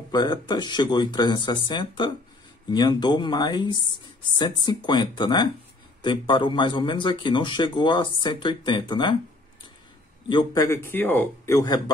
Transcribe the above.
Completa, chegou em 360 e andou mais 150, né? Parou mais ou menos aqui, não chegou a 180, né? E eu pego aqui, ó, eu